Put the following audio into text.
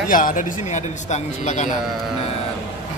Iya, ada di sini, ada di stang sebelah kanan. Benar.